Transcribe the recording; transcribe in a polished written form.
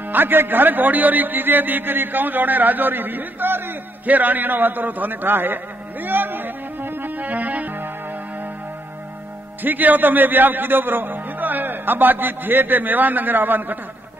आके घर घोड़ियों री कीजे दीकरी कहूं जोणे राजोरी री। के रानी एनो वातरो थोने ठा है। ठीक है तो मैं ब्याह कीधो परो। अब बाकी थेटे मेवा नगर आवान कटा।